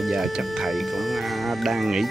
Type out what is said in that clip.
Giờ chắc thầy cũng đang nghỉ.